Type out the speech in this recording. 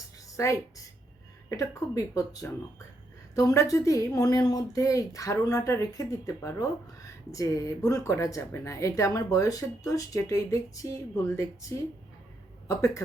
Site, এটা খুব বিপজ্জনক। তোমরা যদি মনের মধ্যে এই ধারণাটা রেখে দিতে পারো যে ভুল করা যাবে না, এটা আমার বয়সের দোষ, যেটাই দেখছি ভুল দেখছি, অপেক্ষা।